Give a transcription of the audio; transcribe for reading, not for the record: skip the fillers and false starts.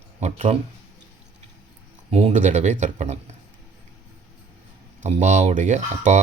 மொத்தம் 3 தடவை தர்ப்பணம். அம்மாவுடைய அப்பா.